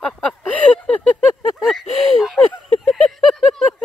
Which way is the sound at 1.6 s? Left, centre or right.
Centre.